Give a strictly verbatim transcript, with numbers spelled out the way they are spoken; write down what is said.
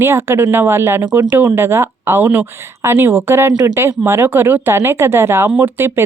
అక్కడున్న వాళ్ళు అనుకుంటూ ఉండగా, అవును అని ఒకరంటుంటే మరొకరు తనే కదా రామ్మూర్తి.